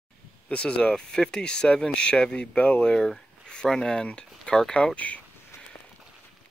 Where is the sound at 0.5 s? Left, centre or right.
Left.